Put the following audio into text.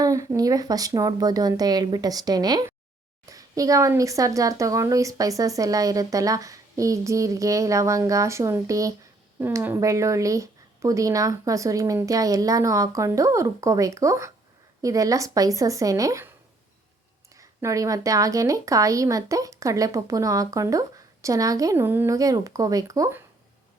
ನೀವೇ ಫಸ್ಟ್ ನೋಡ್ಬೋದು ಅಂತ ಹೇಳ್ಬಿಟ್ಟು ಅಷ್ಟೇ. ಈಗ ಒಂದು ಮಿಕ್ಸರ್ ಜಾರ್ ತೊಗೊಂಡು ಈ ಸ್ಪೈಸಸ್ ಎಲ್ಲ ಇರುತ್ತಲ್ಲ, ಈ ಜೀರಿಗೆ, ಲವಂಗ, ಶುಂಠಿ, ಬೆಳ್ಳುಳ್ಳಿ, ಪುದೀನ, ಕಸೂರಿ ಮೆಂತ್ಯ ಎಲ್ಲನೂ ಹಾಕ್ಕೊಂಡು ರುಬ್ಕೋಬೇಕು. ಇದೆಲ್ಲ ಸ್ಪೈಸಸ್ಸೇನೆ ನೋಡಿ. ಮತ್ತು ಹಾಗೇ ಕಾಯಿ ಮತ್ತು ಕಡಲೆಪಪ್ಪುನೂ ಹಾಕ್ಕೊಂಡು ಚೆನ್ನಾಗಿ ನುಣ್ಣಗೆ ರುಬ್ಕೋಬೇಕು.